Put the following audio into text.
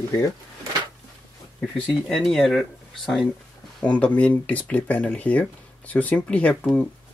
Here, if you see any error sign on the main display panel here, so simply have to